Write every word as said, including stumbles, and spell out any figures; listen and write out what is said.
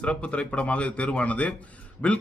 சிறப்பு திரைப்படமாக இது தேர்வானது. வில்.